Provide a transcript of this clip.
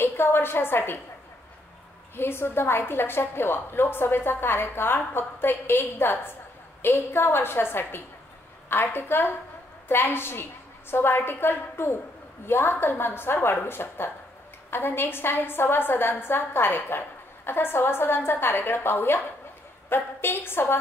एका वर्षासाठी. हे सुद्धा माहिती लक्षात ठेवा. लोकसभेचा कार्यकाळ फक्त एकदाच एका वर्षासाठी आर्टिकल 83 सब आर्टिकल 2 या कलमानुसार वाढवू शकतात. आता नेक्स्ट आहे सभासदांचा कार्यकाळ. आता सभासदांचा कार्यकाळ पाहूया. प्रत्येक सभा